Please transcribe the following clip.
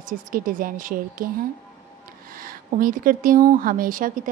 के design share किए हैं। उम्मीद करती हूँ हमेशा की तरह।